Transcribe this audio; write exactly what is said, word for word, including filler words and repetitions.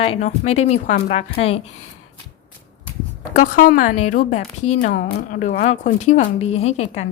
เนาะไม่ได้มีความรักให้ ก็เข้ามาในรูปแบบพี่น้อง หรือว่าคนที่หวังดีให้แก่กัน